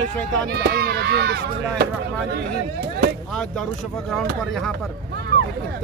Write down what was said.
शैतानिर्रजीम, बिस्मिल्लाहिर्रहमानिर्रहीम। आज दारुशफा ग्राउंड पर यहाँ पर एक।